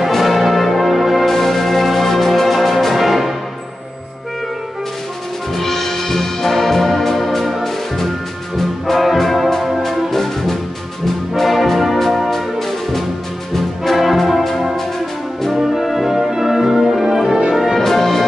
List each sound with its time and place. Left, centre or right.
0.2 s music: centre
1.2 s music: centre
5.6 s music: centre
8.5 s brass instrument: centre
10.1 s music: centre
11.4 s brass instrument: centre
12.3 s brass instrument: centre
15.5 s brass instrument: centre
16.1 s music: centre
17.5 s brass instrument: centre
17.7 s music: centre